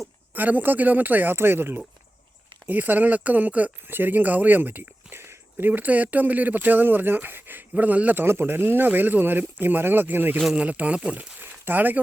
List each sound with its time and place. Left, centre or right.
0.3 s speech: right
1.4 s speech: right
2.6 s speech: right
3.8 s speech: right
5.2 s a sound: right
5.6 s speech: right
7.7 s speech: right
8.3 s speech: right
10.5 s speech: right
11.3 s a sound: right